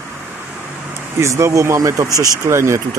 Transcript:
I znowu mamy to przeszklenie tutaj.